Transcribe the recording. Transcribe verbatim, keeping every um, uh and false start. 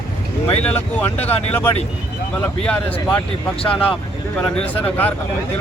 మహిళలకు అండగా నిలబడి వాళ్ళ బీఆర్ఎస్ పార్టీ పక్షాన వాళ్ళ నిరసన కార్యక్రమం.